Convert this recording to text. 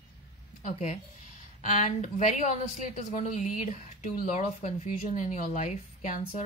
Okay. And very honestly, it is going to lead to a lot of confusion in your life, Cancer.